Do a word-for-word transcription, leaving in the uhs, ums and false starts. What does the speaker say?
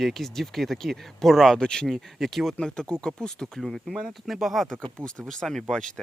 Якісь дівки такі порадочні, які от на таку капусту клюнуть. Ну, у мене тут небагато капусти, ви ж самі бачите.